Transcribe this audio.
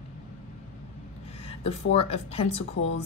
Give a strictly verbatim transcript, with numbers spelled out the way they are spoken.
The Four of Pentacles.